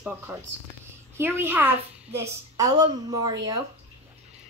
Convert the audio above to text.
Cards. Here we have this Ella Mario.